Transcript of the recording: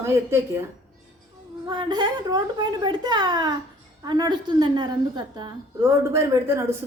ఎత్తేకి? అంటే రోడ్డు పైన పెడితే నడుస్తుంది అన్నారు, అందుకత్త. రోడ్డు పైన పెడితే నడుస్తుంది.